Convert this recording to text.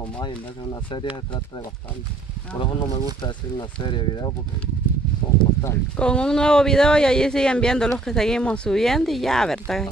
Más, y en vez de una serie se trata de bastante. Por eso no me gusta decir una serie de videos porque son bastante. Con un nuevo video y allí siguen viendo los que seguimos subiendo y ya, ¿verdad?